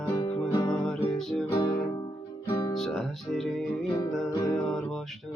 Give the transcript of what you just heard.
Akmıyor yüzüme, sözlerin dağılıyor boşluğa.